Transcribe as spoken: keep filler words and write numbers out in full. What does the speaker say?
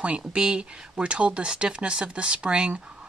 Point B. We're told the stiffness of the spring.